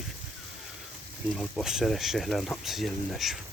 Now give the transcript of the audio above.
Bunlar bozser eşəklərin hamısı yerləşib.